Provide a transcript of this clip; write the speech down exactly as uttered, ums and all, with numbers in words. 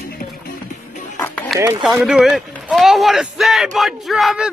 Can Congo do it? Oh, what a save by Travis!